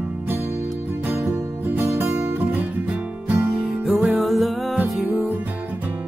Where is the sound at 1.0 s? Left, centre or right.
Right.